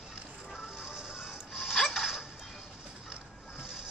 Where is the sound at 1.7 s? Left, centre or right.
Centre.